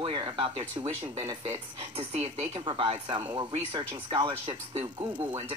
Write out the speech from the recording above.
About their tuition benefits to see if they can provide some, or researching scholarships through Google and